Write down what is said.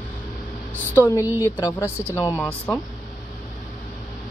100 мл растительного масла.